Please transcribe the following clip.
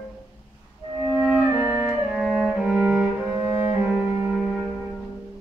(no speech)